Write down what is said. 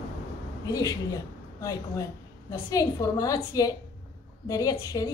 Vidiš, Ilija, majko moja, na sve informacije ne reciše.